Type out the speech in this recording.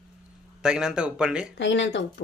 తగినంత ఉప్పు అండి. తగినంత ఉప్పు.